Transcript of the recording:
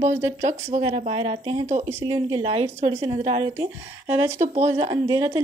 बहुत ज़्यादा ट्रक्स वगैरह बाहर आते हैं तो इसलिए उनकी लाइट्स थोड़ी सी नज़र आ रही होती हैं। वैसे तो बहुत ज़्यादा अंधेरा था।